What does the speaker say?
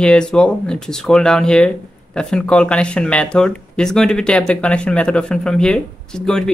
Here as well. Need to scroll down here, the option called connection method. This is going to be tap the connection method option from here. Just going to be